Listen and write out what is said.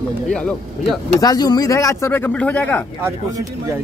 भैया हेलो भैया। विशाल जी, उम्मीद है आज सर्वे कंप्लीट हो जाएगा? आज कोशिश की जाएगी।